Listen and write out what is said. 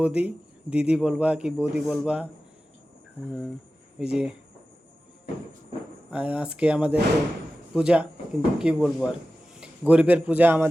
বৌদি, দিদি বলবা কি বৌদি বলবা। এই যে আজকে আমাদের তো পূজা, কিন্তু কি বলবো আর, গরিবের পূজা আমাদের।